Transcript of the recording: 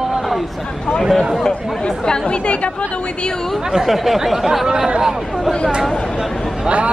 Can we take a photo with you?